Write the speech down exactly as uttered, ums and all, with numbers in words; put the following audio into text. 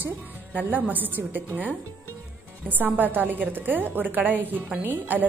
நல்லா மசிச்சு விட்டுக்குங்க. சாம்பார் தாளிக்கிறதுக்கு ஒரு கடாயை ஹீட் பண்ணி அதில்